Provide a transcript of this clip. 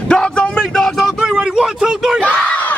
Dogs on me, dogs on three, ready? 1, 2, 3.